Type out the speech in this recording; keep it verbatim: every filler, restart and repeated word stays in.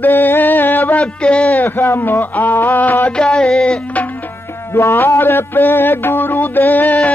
के हम आ गए, द्वार पे गुरुदेव।